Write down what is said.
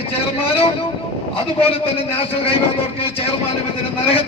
ചെയർമാനും അതുപോലെ തന്നെ national highway authority ചെയർമാനും ഇതിന് നരക.